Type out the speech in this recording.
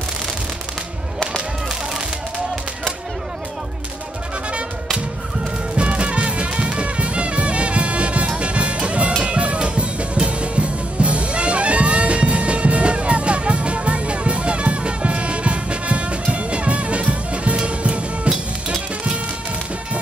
(no speech)